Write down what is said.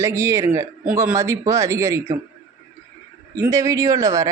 விலகியே இருங்கள். உங்கள் மதிப்பு அதிகரிக்கும். இந்த வீடியோவில் வர.